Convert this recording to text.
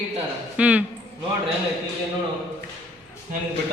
ಇಟ್ಟಾರ. ನೋಡ್ರಿ ಹೆಂಗೈತಿ ಇಲ್ಲಿ ನೋಡು, ಹೆಂಗ್ ಬಿಟ್ಟಾರ.